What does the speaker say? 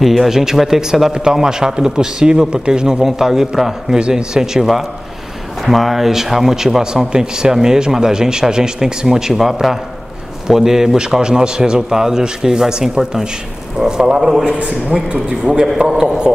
E a gente vai ter que se adaptar o mais rápido possível, porque eles não vão estar ali para nos incentivar, mas a motivação tem que ser a mesma da gente, a gente tem que se motivar para poder buscar os nossos resultados, que vai ser importante. A palavra hoje que se muito divulga é protocolo.